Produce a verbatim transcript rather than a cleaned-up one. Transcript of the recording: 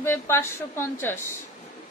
পাঁচশো পঞ্চাশ।